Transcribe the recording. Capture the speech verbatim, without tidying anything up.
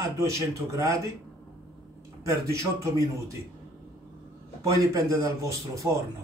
A duecento gradi per diciotto minuti. Poi dipende dal vostro forno.